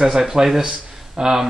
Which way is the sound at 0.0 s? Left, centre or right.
Centre.